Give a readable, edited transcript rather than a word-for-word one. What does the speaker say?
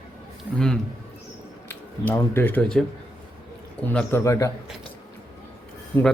দারুণ টেস্ট হয়েছে কুমড়ার তরকারিটা। কুমড়ার।